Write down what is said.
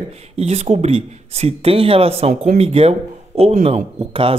E descobrir se tem relação com Miguel ou não. O caso.